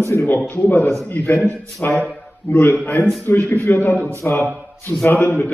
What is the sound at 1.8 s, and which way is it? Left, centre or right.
Speech, left.